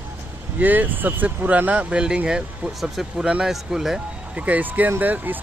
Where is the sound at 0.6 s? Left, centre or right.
Right; by 3.9 s centre.